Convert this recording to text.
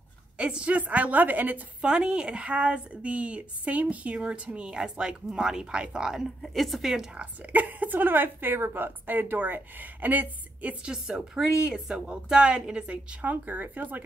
It's just, I love it. And it's funny. It has the same humor to me as like Monty Python. It's fantastic. It's one of my favorite books. I adore it. And it's just so pretty. It's so well done. It is a chunker. It feels like